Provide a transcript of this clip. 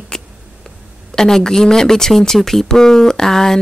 An agreement between two people, and